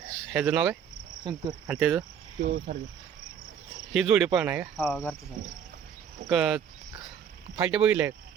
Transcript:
ह्याचं नाव काय? शंकर. आणि त्याचं? तो सर्जे. ही जोडी पण आहे का? हा, घरचा. फाट्या बघितल्या?